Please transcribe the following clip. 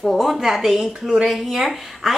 That they included here. I